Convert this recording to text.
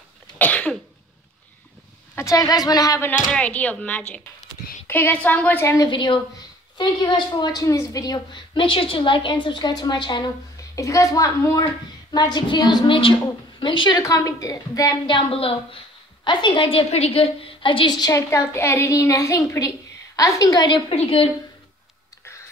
I'll tell you guys when I have another idea of magic. Okay guys, so I'm going to end the video. Thank you guys for watching this video. Make sure to like and subscribe to my channel. If you guys want more magic videos, make sure to comment them down below. I think I did pretty good. I just checked out the editing. I think I did pretty good.